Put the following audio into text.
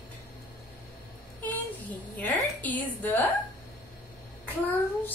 And here is the clown.